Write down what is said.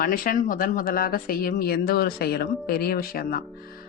மனுஷன் முதன் முதலாக செய்யும் எந்த ஒரு செயலும் பெரிய விஷயம்தான்.